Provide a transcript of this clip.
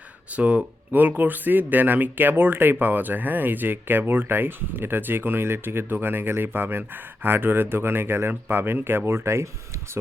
So গোল করছি, দেন আমি কেবলটাই পাওয়া যায়, হ্যাঁ, এই যে কেবল টাই, এটা যে কোনো ইলেকট্রিকের দোকানে গেলেই পাবেন, হার্ডওয়্যারের দোকানে গেলেন পাবেন কেবল টাই। সো